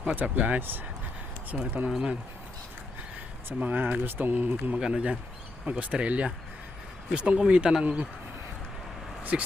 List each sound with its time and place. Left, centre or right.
0.2 s speech: right
1.9 s speech: centre
3.6 s speech: right
4.8 s speech: centre
9.3 s speech: centre